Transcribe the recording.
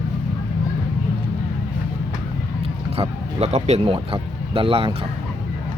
ครับ แล้วก็เปลี่ยนโหมดครับ ด้านล่างครับ